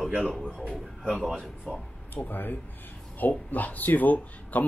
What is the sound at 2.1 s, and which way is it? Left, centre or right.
Speech, left.